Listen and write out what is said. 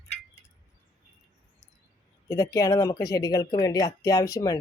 ഇതൊക്കെയാണ് നമുക്ക് ചെടികൾക്ക് വേണ്ടി അത്യാവശ്യം വേണ്ടത്.